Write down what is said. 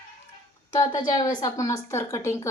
तर आता ज्यावेळेस आपण अस्तर कटिंग